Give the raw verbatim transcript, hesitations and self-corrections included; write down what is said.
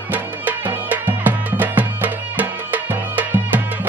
(no speech)